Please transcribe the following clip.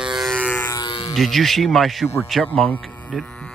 Did you see my super chipmunk?